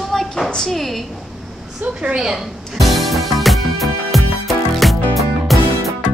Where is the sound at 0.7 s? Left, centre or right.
Centre.